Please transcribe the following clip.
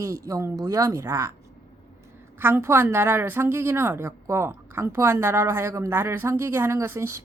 용무염이라. 강포한 나라를 섬기기는 어렵고 강포한 나라로 하여금 나를 섬기게 하는 것은